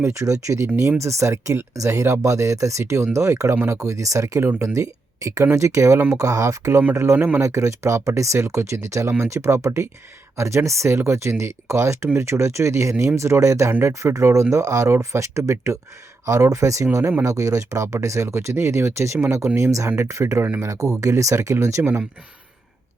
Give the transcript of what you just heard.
మీరు చూడొచ్చు, ఇది నీమ్స్ సర్కిల్, జహీరాబాద్ ఏదైతే సిటీ ఉందో ఇక్కడ మనకు ఇది సర్కిల్ ఉంటుంది. ఇక్కడ నుంచి కేవలం ఒక హాఫ్ కిలోమీటర్లోనే మనకి ఈరోజు ప్రాపర్టీ సేల్కి వచ్చింది. చాలా మంచి ప్రాపర్టీ అర్జెంట్ సేల్కి వచ్చింది. కాస్ట్ మీరు చూడొచ్చు. ఇది నీమ్స్ రోడ్ అయితే 100 ఫీట్ రోడ్ ఉందో ఆ road first bit, ఆ రోడ్ ఫేసింగ్లోనే మనకు ఈరోజు ప్రాపర్టీ సేల్కి వచ్చింది. ఇది వచ్చేసి మనకు నీమ్స్ 100 ఫీట్ రోడ్ అండి. మనకు హుగ్గెల్లి సర్కిల్ నుంచి మనం.